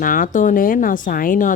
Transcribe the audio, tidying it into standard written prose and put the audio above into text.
నాతోనే నా సాయినాథ్.